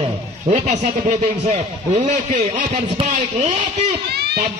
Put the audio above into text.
Lepas satu floating serve. Lucky open spike. Latif.